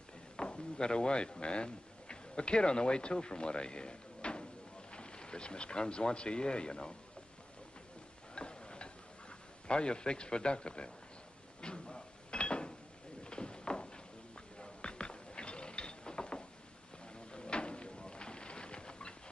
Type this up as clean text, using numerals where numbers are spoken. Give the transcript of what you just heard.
You got a wife, man. A kid on the way, too, from what I hear. Christmas comes once a year, you know. How you fixed for doctor bills?